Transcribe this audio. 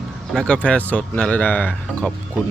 ร้านกาแฟสดนารดาขอบคุณ